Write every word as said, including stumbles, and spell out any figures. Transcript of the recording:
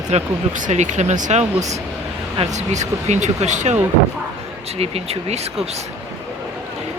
Roku w Brukseli Klemens August, arcybiskup pięciu kościołów, czyli pięciu biskupstw.